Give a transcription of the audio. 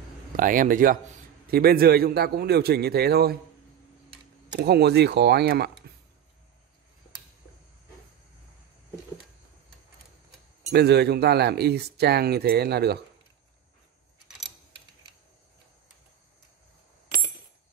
Đấy, anh em thấy chưa? Thì bên dưới chúng ta cũng điều chỉnh như thế thôi, cũng không có gì khó anh em ạ. Bên dưới chúng ta làm y chang như thế là được.